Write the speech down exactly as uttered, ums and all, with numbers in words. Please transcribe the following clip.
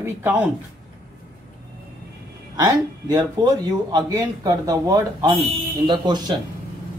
We count, and therefore you again cut the word un in the question.